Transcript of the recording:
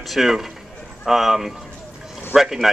To recognize.